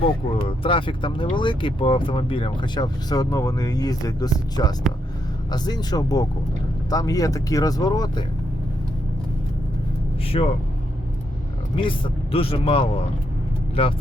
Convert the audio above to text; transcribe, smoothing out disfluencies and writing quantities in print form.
Боку, трафік там невеликий по автомобілям, хоча все одно вони їздять досить часто. А з іншого боку, там є такі розвороти, що місця дуже мало для.